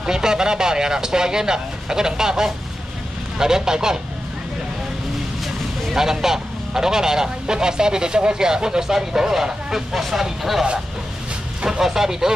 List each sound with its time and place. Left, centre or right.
0.0 s speech: centre
5.4 s vehicle: centre
6.0 s speech: centre
11.8 s speech: centre